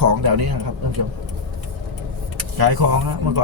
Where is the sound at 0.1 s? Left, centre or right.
Right.